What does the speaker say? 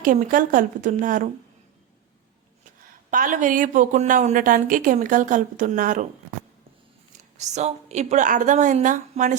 Chemical కలుపుతున్నారు. పాలు విరిగిపోకుండా ఉండటానికి కెమికల్ కలుపుతున్నారు. సో ఇప్పుడు అర్థమైందా? మనిషి.